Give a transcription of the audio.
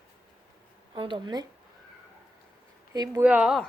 아무도 없네? 이 뭐야?